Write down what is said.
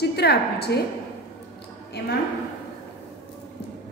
ચિત્ર આપ્યું છે, એમાં.